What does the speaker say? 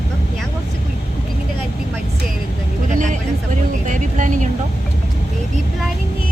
അപ്പം ഞാൻ കുറച്ച് കുക്കിങ്ങിന്റെ കാര്യത്തിൽ മടിച്ചായി വരുന്നുണ്ട്. ഇവരെല്ലാം കൂടെ സപ്പോർട്ട് ഒരു ബേബി പ്ലാനിങ് ഉണ്ടോ? Baby planning.